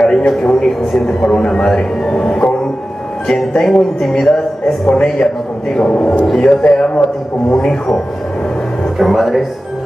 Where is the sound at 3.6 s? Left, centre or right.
Centre.